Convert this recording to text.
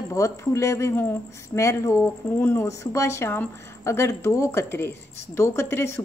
बहुत फूले हुए हों, स्मेल हो, खून हो, सुबह शाम अगर दो कतरे।